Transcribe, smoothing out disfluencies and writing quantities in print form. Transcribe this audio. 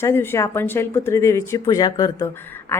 दिवशी आपण शैलपुत्री देवीची पूजा करतो.